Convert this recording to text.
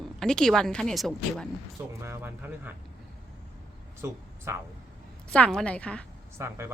อันนี้กี่วันคะเนี่ยส่งกี่วัน ส่งมาวันพฤหัส ศุกร์เสาร์ สั่งวันไหนคะ สั่งไป